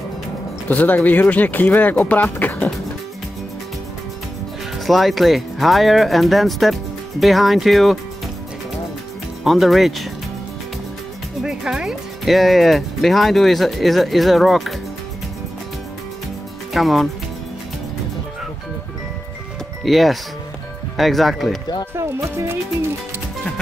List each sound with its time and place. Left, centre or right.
0.7 s speech: left
4.7 s speech: centre
9.4 s speech: centre
11.4 s speech: centre
16.7 s speech: centre
19.8 s speech: centre
21.9 s speech: right